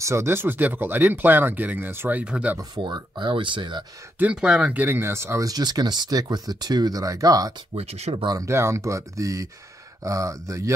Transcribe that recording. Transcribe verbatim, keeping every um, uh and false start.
So this was difficult. I didn't plan on getting this, right? You've heard that before. I always say that. Didn't plan on getting this. I was just gonna stick with the two that I got, which I should have brought them down, but the, uh, the